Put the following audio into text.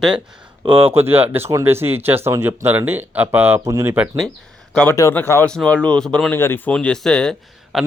కొద్దిగా డిస్కౌంట్ చేసి ఇచ్చేస్తామని చెప్తున్నారండి ఆ పుంజుని పెట్టని. కాబట్టి ఎవరైనా కావాల్సిన వాళ్ళు సుబ్రహ్మణ్యం గారికి ఫోన్ చేస్తే అన్ని.